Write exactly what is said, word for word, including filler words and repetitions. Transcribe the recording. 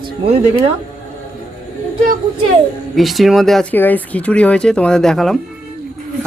বৌদি দেখে যাও। বৃষ্টির মধ্যে আজকে গাইস খিচুড়ি হয়েছে, তোমাদের দেখালাম।